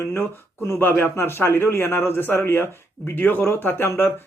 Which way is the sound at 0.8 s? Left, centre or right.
Left.